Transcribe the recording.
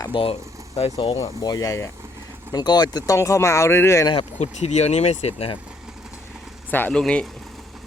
บ่อไซส์2อ่ะบ่อใหญ่อ่ะ มันก็จะต้องเข้ามาเอาเรื่อยๆนะครับ ขุดทีเดียวนี้ไม่เสร็จนะครับ สระลูกนี้